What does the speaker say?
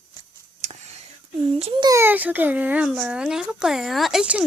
침대 소개를 한번 해볼 거예요. 1층.